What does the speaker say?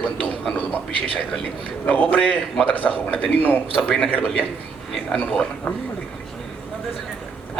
ಬಂತು ಅನ್ನೋದು ವಿಶೇಷ ಇದರಲ್ಲಿ. ನಾವು ಒಬ್ಬರೇ ಮಾತಾಡ್ತಾ ಹೋಗೋಣ. ನೀನು ಸ್ವಲ್ಪ ಏನೋ ಹೇಳಬಲ್ಯ ನಿನ್ನ ಅನುಭವನ?